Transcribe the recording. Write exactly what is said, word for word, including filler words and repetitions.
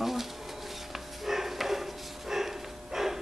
Over.